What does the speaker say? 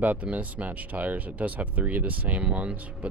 About the mismatched tires, it does have three of the same ones, but